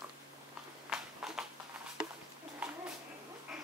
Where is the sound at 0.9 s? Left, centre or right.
Centre.